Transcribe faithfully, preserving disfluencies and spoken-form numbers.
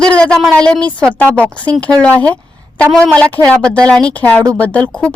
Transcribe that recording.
सुधीरदादा म्हणाले, मी स्वतः बॉक्सिंग खेळलो आहे, त्यामुळे मला खेळाबद्दल आणि खेळाडूबद्दल खूप.